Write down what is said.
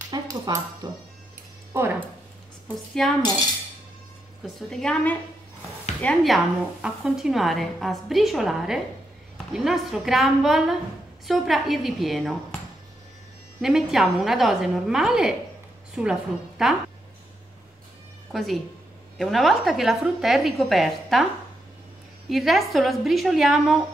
Ecco fatto. Ora spostiamo questo tegame e andiamo a continuare a sbriciolare il nostro crumble sopra il ripieno. Ne mettiamo una dose normale sulla frutta, così, e una volta che la frutta è ricoperta, il resto lo sbricioliamo.